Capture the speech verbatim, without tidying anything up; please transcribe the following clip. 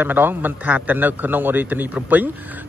ម្ដង មិនថាតែនៅក្នុងរាជធានីភ្នំពេញ។